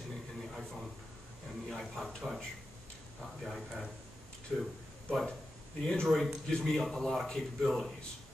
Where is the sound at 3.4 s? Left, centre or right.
Centre.